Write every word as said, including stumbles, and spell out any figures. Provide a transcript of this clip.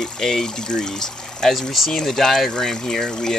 A degrees. As we see in the diagram here, we